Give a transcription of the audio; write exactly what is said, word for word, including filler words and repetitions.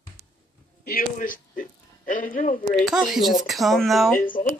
Yo, un jour, je vais Can't he just come now? Maison.